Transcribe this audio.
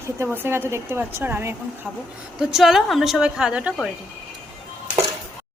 খেতে বসে গেছে দেখতে পাচ্ছ, আর আমি এখন খাবো। তো চলো আমরা সবাই খাওয়া দাওয়াটা করে নিই।